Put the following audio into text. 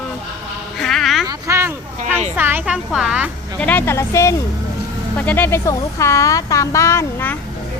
หาข้างข้างซ้ายข้างขวาจะได้แต่ละเส้น ก็จะได้ไปส่งลูกค้าตามบ้านนะ